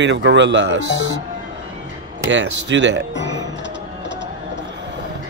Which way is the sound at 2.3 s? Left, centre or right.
Right.